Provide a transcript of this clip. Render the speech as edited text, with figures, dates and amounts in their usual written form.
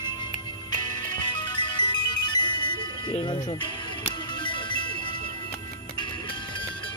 গান শোন।